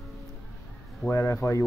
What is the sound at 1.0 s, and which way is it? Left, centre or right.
Speech, left.